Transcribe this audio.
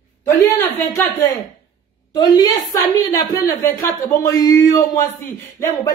Tolie na 24, tolie Samir na plein na 24. Bongo yo mwasi le mobali.